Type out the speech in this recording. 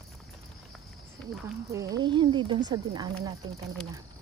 Sa ibang way, hindi doon sa dinaanan natin kanina.